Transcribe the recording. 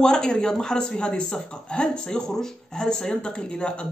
رأي رياض محرز في هذه الصفقة؟ هل سيخرج؟ هل سينتقل إلى؟